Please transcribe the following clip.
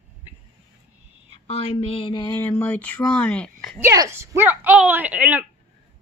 I'm an animatronic. Yes, we're all in a.